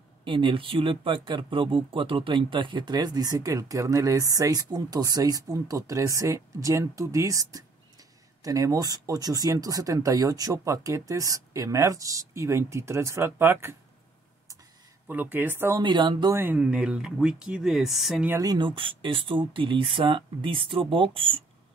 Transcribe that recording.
En el Hewlett Packard ProBook 430 G3 dice que el kernel es 6.6.13 Gentoo Dist. Tenemos 878 paquetes emerge y 23 Flatpak. Por lo que he estado mirando en el wiki de Xenia Linux, esto utiliza DistroBox.